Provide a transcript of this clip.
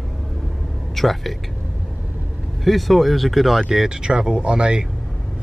Traffic. Who thought it was a good idea to travel on a